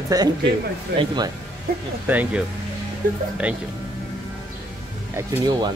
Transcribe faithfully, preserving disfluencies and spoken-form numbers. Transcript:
Thank you. Thank you, Mike. Thank you. Thank you. Actually, new one.